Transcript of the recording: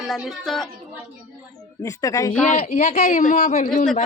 नुसतं नुसतं काय? या काय मोबाईल घेऊन.